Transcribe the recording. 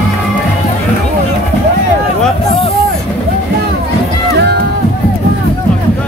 Whoops.